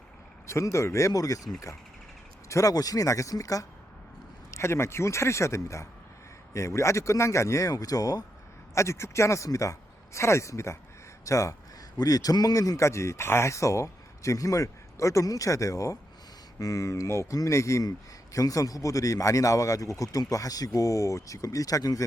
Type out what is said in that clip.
전들 왜 모르겠습니까? 저라고 신이 나겠습니까? 하지만 기운 차리셔야 됩니다. 예, 우리 아직 끝난 게 아니에요. 그죠? 아직 죽지 않았습니다. 살아 있습니다. 자, 우리 젖 먹는 힘까지 다 해서 지금 힘을 똘똘 뭉쳐야 돼요. 뭐 국민의힘 경선 후보들이 많이 나와가지고 걱정도 하시고 지금 1차 경선.